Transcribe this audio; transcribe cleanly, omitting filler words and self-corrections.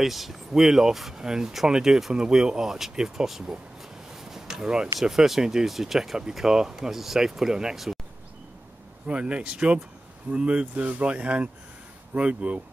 Wheel off and trying to do it from the wheel arch if possible. Alright, so first thing you do is to check up your car, nice and safe, put it on axle. Right, next job, remove the right hand road wheel.